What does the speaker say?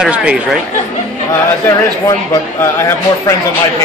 Page, right? There is one, but I have more friends on my page.